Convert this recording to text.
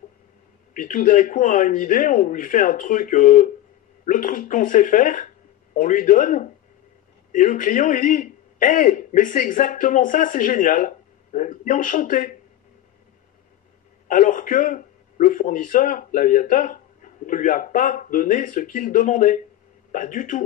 Puis tout d'un coup, on a une idée, on lui fait un truc, le truc qu'on sait faire, on lui donne, et le client, il dit: Hey, mais c'est exactement ça, c'est génial. Il est enchanté. Alors que le fournisseur, l'aviateur, ne lui a pas donné ce qu'il demandait. Pas du tout.